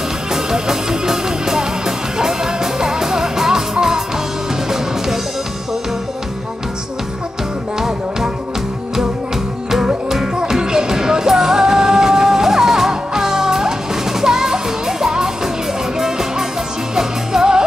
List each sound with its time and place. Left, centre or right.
0.3 s music: centre
10.3 s music: right